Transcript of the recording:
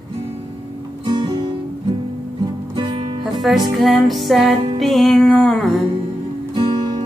Her first glimpse at being a woman.